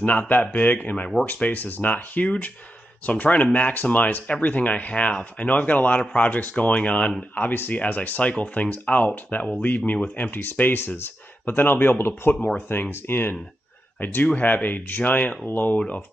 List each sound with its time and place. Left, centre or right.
0.0 s speech: left
7.4 s speech: left